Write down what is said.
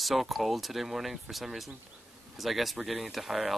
So cold today morning for some reason, because I guess we're getting into higher